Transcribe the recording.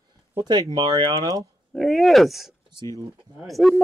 We'll take Mariano. There he is. See, Nice.